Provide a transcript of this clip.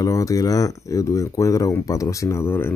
Lè w antre la, yo di w encuentra un patrocinador en.